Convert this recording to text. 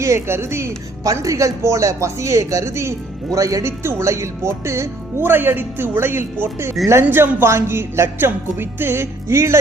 கருதி பன்றிகள் போல பசியே கருதி உரையடித்து உலையில் போட்டு, ஊரையடித்து உலையில் போட்டு, லஞ்சம் வாங்கி லட்சம் குவித்து ஈழ.